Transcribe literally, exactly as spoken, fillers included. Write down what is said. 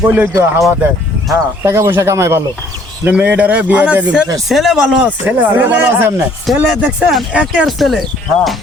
কইলই তো হাওয়া দেয়। হ্যাঁ। টাকা পয়সা কামাই ভালো, মেয়েটারে বিয়ে দিয়ে দিব। ছেলে- ছেলে ভালো আছে। ছেলে ভালো। ছেলে ভালো আছে এমনি। ছেলে দেখছেন, একের ছেলে। হ্যাঁ।